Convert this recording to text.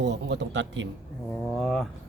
ออก มันก็ต้องตัดถิ่ม อ๋อ